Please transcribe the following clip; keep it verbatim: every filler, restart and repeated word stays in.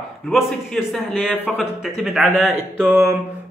الوصفة كثير سهلة، فقط بتعتمد على التوم.